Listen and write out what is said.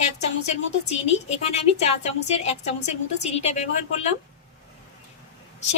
1 চামচের মতো চিনি। এখানে আমি চা চামচের 1 চামচের মতো চিনিটা ব্যবহার করলাম।